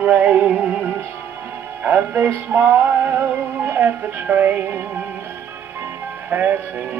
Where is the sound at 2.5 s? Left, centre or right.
Right.